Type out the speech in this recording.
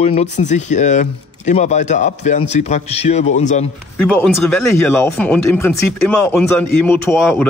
Nutzen sich immer weiter ab, während sie praktisch hier über unsere Welle hier laufen und im Prinzip immer unseren E-Motor oder